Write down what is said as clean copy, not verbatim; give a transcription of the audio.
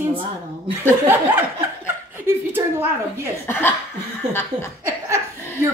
The light on. If you turn the light on, yes. Your